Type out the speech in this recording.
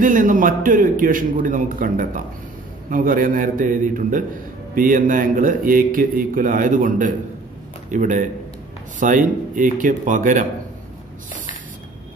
ഇതിൽ നിന്ന് മറ്റൊരു ഇക്വേഷൻ കൂടി നമുക്ക് കണ്ടെത്താം. നമുക്കറിയാം, നേരത്തെ എഴുതിയിട്ടുണ്ട്, പി എന്ന ആംഗിൾ എക്ക് ഈക്വൽ ആയതുകൊണ്ട് ഇവിടെ സൈൻ എക്ക് പകരം